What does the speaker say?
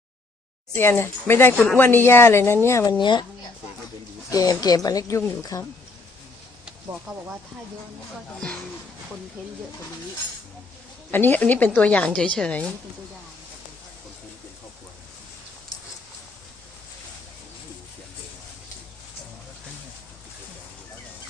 เซียนไม่ได้คุณอ้วนนี่แย่เลยนะเนี่ยวันเนี้ย เกมปลาเล็กยุ่งอยู่ครับ บอกเขาบอกว่าถ้าเยอะนี่ก็จะมีคนเพ้นเยอะกว่านี้ อันนี้เป็นตัวอย่างเฉย นี่เป็นตัวอย่าง คนเป็นครอบครัว